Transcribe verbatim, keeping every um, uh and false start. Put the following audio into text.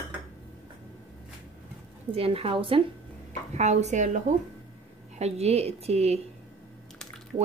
እዚአን ሓውስን ሓዊሰ ኣለኹ። ሕጂ እቲ።